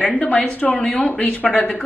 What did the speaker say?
ரெண்டு மைல்ஸ்டோனையும் ரீச் பண்றதுக்கு.